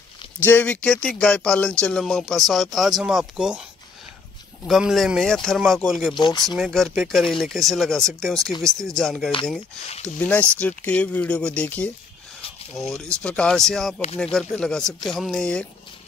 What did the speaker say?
जैविक खेती गाय पालन चैनल में आपका स्वागत। आज हम आपको गमले में या थर्माकोल के बॉक्स में घर पे करेले कैसे लगा सकते हैं उसकी विस्तृत जानकारी देंगे। तो बिना स्क्रिप्ट के वीडियो को देखिए और इस प्रकार से आप अपने घर पे लगा सकते हो। हमने ये